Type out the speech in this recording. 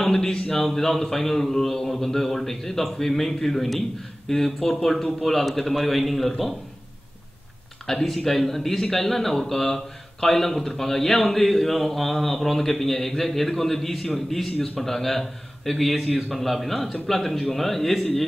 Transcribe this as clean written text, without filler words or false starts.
வந்து டிசி இதான் வந்து ஃபைனல் உங்களுக்கு வந்து வோல்டேஜ். இதான் main field winding. இது 4 போல் 2 போல் அதுக்கேற்ற மாதிரி வைண்டிங்கில் இருக்கும். டிசி காயில், DC காயில்னா என்ன, ஒரு காயில் தான் கொடுத்துருப்பாங்க. ஏன் வந்து அப்புறம் வந்து கேட்பீங்க எக்ஸாக்ட் எதுக்கு வந்து டிசி யூஸ் பண்ணுறாங்க, எதுக்கு ஏசி யூஸ் பண்ணலாம் அப்படின்னா சிம்பிளாக தெரிஞ்சுக்கோங்க. ஏசி.